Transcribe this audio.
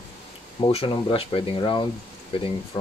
Motion ng brush, pwedeng round, pwedeng from